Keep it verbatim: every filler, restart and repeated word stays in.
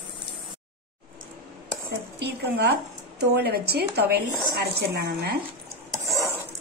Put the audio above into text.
பீர்க்கங்காய் தோலை வச்சு துவையல் அரைச்சிடலாம் நம்ம.